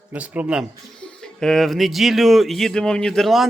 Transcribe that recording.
Без проблем. В неділю їдемо в Нідерланди.